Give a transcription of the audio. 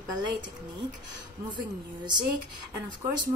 Ballet technique, moving music, and of course.